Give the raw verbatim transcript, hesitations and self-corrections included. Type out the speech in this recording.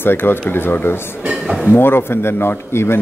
Psychological disorders, more often than not, even.